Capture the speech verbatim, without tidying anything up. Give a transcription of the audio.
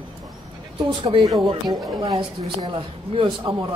Tuska viikonloppu lähestyy siellä myös Amora.